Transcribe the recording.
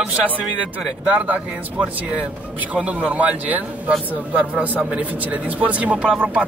Am 6000 de ture. Dar dacă e în sport și conduc normal, gen, doar vreau să am beneficiile din sport, schimbă pe la vreo.